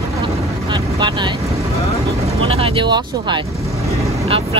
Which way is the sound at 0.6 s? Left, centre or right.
Centre.